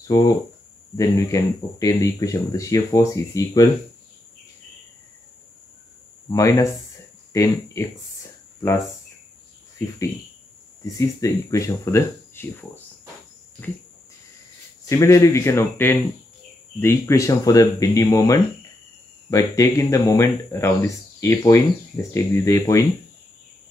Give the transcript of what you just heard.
So then we can obtain the equation of the shear force is equal minus 10x plus 15. This is the equation for the shear force. Okay. Similarly, we can obtain the equation for the bending moment by taking the moment around this A point. Let's take this A point.